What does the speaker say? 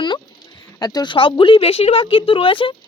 আর তো সবগুলি বেশিরভাগ কিন্তু রয়েছে।